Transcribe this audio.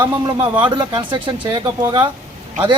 గ్రామంలో మా వార్డులో కన్స్ట్రక్షన్ చేయకపోగా అదే.